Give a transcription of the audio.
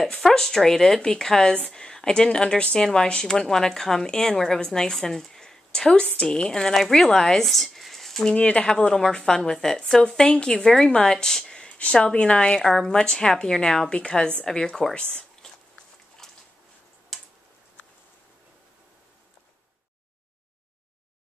Frustrated because I didn't understand why she wouldn't want to come in where it was nice and toasty, and then I realized we needed to have a little more fun with it. So thank you very much. Shelby and I are much happier now because of your course.